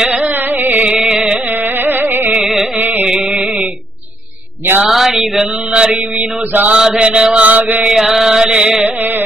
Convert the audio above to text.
ഞാനിതെന്നറിവിനു സാധനമാകയാലേ.